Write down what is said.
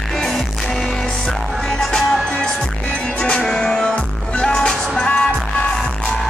Something about this pretty girl blows my mind.